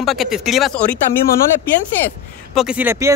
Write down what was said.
Para que te inscribas ahorita mismo, no le pienses, porque si le piensas.